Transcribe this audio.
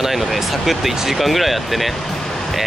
ないので、サクッと1時間ぐらいやってね。